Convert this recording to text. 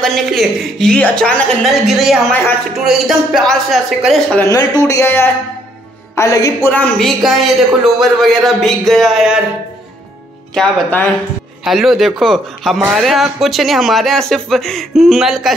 करने के लिए। ये अचानक नल गिर गया हमारे हाथ से, टूट गया एकदम प्यार से ऐसे करे, साला नल टूट गया यार। अलग ही पूरा हम भीग गए, ये देखो लोअर वगैरह भीग गया यार, क्या बताएं। हेलो देखो हमारे यहाँ कुछ नहीं, हमारे यहाँ सिर्फ नल का।